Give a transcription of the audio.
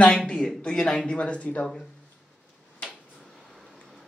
90 है, तो ये 90 माइनस थीटा हो गया।